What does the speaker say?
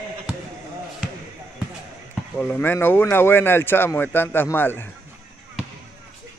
Por lo menos una buena el chamo de tantas malas.